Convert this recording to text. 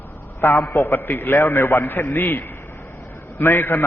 ตามปกติแล้วในวันเช่นนี้ ในขณะ